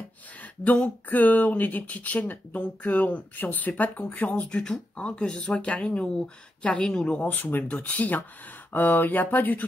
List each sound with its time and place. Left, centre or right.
0.4 s speech: left
4.5 s speech: centre
7.2 s speech: left